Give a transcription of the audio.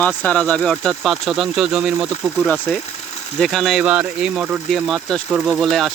মাছ ছাড়া যাবে, অর্থাৎ 5 শতাংশ জমির মতো পুকুর আছে, যেখানে এবার এই মোটর দিয়ে মাছ চাষ করব বলে।